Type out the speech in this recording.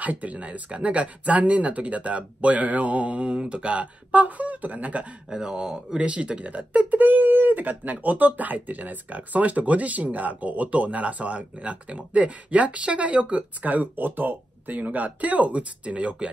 入ってるじゃないですか。なんか残念な時だったら、ボヨヨーンとか、パフーとか、なんか、嬉しい時だったら、てっててーとかってなんか音って入ってるじゃないですか。その人ご自身がこう音を鳴らさなくても。で、役者がよく使う音っていうのが、手を打つっていうのをよくや